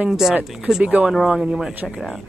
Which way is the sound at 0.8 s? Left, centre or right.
Centre.